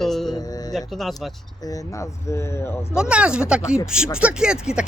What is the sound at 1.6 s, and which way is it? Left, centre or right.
Speech, centre.